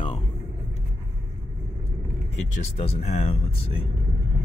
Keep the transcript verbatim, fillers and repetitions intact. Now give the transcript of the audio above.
No. It just doesn't have, let's see.